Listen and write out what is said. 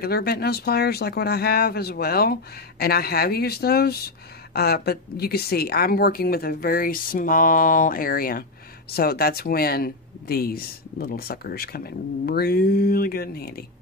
Regular bent nose pliers like what I have as well, and I have used those, but you can see I'm working with a very small area, so that's when these little suckers come in really good and handy.